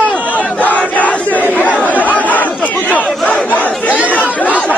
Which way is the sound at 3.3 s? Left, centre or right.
Left.